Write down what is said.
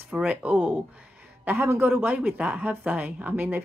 For it all. They haven't got away with that, have they? I mean, they've